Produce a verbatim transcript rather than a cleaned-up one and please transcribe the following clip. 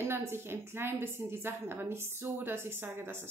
Ändern sich ein klein bisschen die Sachen, aber nicht so, dass ich sage, das ist